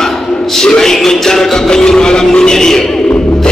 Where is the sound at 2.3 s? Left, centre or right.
Centre.